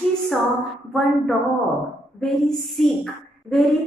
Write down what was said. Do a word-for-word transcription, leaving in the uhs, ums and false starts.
She saw one dog very sick, very.